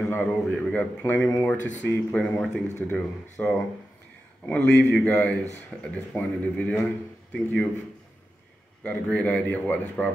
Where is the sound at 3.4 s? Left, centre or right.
Left.